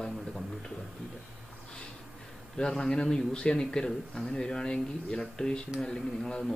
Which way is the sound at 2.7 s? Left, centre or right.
Centre.